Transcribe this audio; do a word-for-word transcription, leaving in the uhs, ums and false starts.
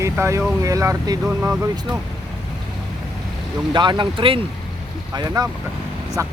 Kita yung L R T doon mga gawiks, no? Yung daan ng train. Ayan na.